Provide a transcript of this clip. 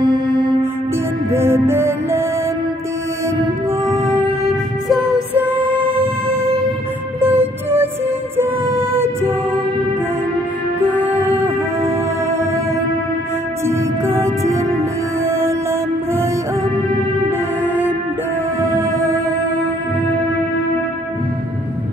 Tiến về Bethlehem tìm ngôi sao sáng, nơi Chúa sinh ra trong cảnh cơ hàn, chỉ có chiên lừa làm hơi ấm đêm đông.